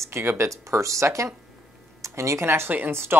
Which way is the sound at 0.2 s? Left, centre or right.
Right.